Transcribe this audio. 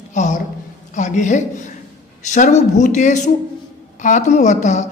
और आगे है सर्वभूतेषु आत्मवता।